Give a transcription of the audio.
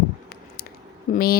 Main.